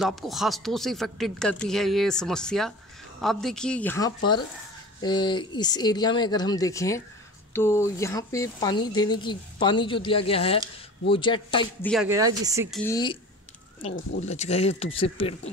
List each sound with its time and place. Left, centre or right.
0.0 s speech: centre
11.9 s speech: centre
12.7 s speech: centre
14.2 s speech: left